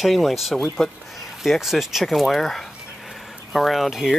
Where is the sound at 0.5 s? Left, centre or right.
Centre.